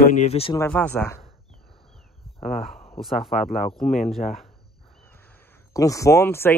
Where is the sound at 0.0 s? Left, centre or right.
Left.